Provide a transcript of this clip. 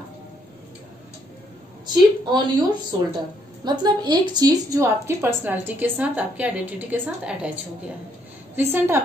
Chip on your shoulder मतलब एक चीज जो आपकी पर्सनालिटी के साथ, आपके आइडेंटिटी के साथ अटैच हो गया है। रिसेंट।